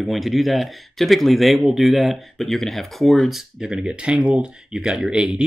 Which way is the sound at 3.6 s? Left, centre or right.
Centre.